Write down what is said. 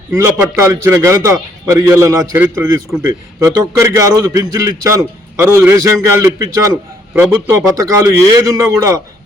ఇండ్ల పట్టాలు ఇచ్చిన ఘనత మరి ఇలా నా చరిత్ర తీసుకుంటే ప్రతి ఒక్కరికి ఆ రోజు పింఛన్లు ఇచ్చాను, ఆ రోజు రేషన్ కార్డులు ఇప్పించాను. ప్రభుత్వ పథకాలు ఏదున్నా కూడా.